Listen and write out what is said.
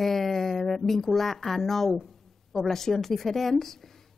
vincular a nou poblacions diferents.